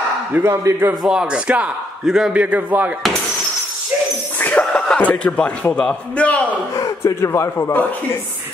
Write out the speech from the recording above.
You're going to be a good vlogger. Scott, you're going to be a good vlogger. Take your blindfold off. No! Take your blindfold off.